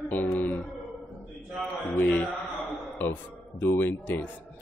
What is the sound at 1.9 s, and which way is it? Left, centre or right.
Speech, centre.